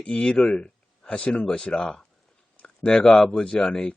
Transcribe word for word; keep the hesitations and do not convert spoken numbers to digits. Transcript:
일을 하시는 것이라. 내가 아버지 안에.